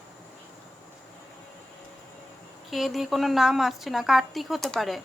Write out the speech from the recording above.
কে দিয়ে কোনো নাম আসছে না, কার্তিক হতে পারে।